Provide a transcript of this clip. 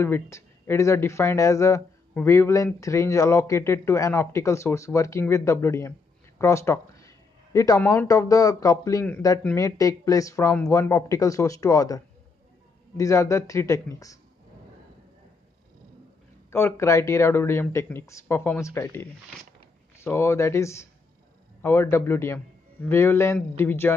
Width. It is defined as a wavelength range allocated to an optical source working with WDM. Crosstalk. It amount of the coupling that may take place from one optical source to other. These are the three techniques or criteria of WDM techniques, performance criteria. So that is our WDM: wavelength division.